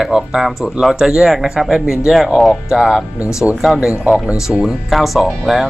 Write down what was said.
กออกตามสูตรเราจะแยกนะครับแอดมินแยกออกจาก 1091 ออก 1092 แล้ว